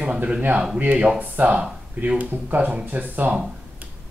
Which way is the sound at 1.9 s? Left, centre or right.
Right.